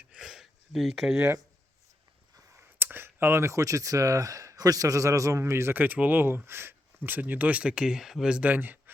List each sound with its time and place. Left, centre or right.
0.2 s a sound: centre
2.7 s speech: right
5.7 s speech: right; by 8.4 s centre
8.4 s speech: right